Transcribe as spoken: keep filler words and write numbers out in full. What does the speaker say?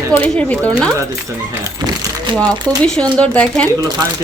পলিশের ভিতর না? রাজস্থানি, হ্যাঁ। ওয়াও, খুবই সুন্দর দেখেন। এগুলো।